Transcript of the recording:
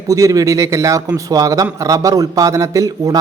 പുതിയൊരു വീഡിയോയിലേക്ക് എല്ലാവർക്കും സ്വാഗതം. റബ്ബർ ഉൽപ്പാദനത്തിൽ.